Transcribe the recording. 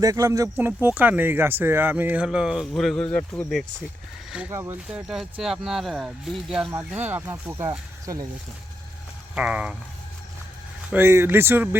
দেখলাম যে কোনো পোকা নেই গাছে, আমি হলো ঘুরে ঘুরে যতটুকু দেখছি। পোকা বলতে এটা হচ্ছে আপনার বীজ দেওয়ার মাধ্যমে আপনার পোকা চলে গেছে। ওই লিচুর।